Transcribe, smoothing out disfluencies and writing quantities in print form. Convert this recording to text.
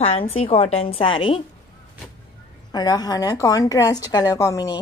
Fancy cotton saree, அழகான contrast colour combination.